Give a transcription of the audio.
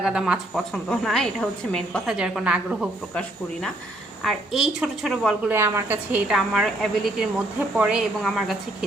গাদা মাছ পছন্দ না, এটা হচ্ছে মেন কথা, যার কোনো আগ্রহ প্রকাশ করি না। আর এই ছোট ছোট বলগুলো আমার কাছে এটা আমার অ্যাবিলিটির মধ্যে পড়ে এবং আমার কাছে।